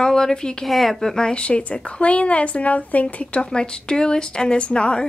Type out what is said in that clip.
A lot of you care, but my sheets are clean. There's another thing ticked off my to-do list, and there's no